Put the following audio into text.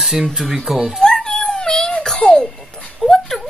Seem to be cold. What do you mean cold? What?